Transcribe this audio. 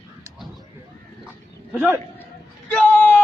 退。